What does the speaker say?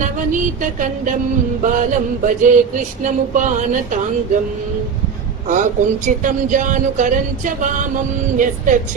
నవనీతకండం బాలం భజే కృష్ణముపానతాంగం. ఆకుంచితం జానుకరం చ వామం.